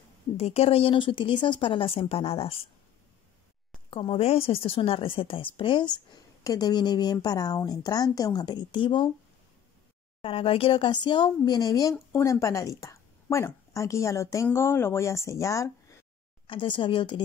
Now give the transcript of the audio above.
de qué rellenos utilizas para las empanadas. Como ves, esto es una receta express que te viene bien para un entrante, un aperitivo. Para cualquier ocasión viene bien una empanadita. Bueno, aquí ya lo tengo, lo voy a sellar. Antes había utilizado